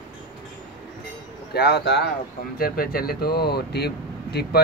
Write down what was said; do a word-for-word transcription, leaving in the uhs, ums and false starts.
क्या होता, पंचर पे चले तो टिप टिप्पर।